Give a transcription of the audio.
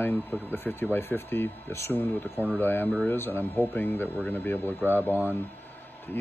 Look at the 50 by 50, assumed what the corner diameter is, and I'm hoping that we're going to be able to grab on to